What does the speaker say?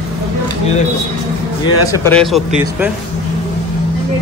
ये देखो, ये ऐसे प्रेस होती है इस पे।